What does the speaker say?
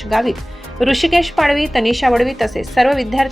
गावित, ऋषिकेश पाडवी, तनिषा वळवी तसेच सर्व विद्यार्थी.